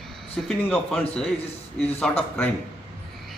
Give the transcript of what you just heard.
Siphoning of funds is sort of crime.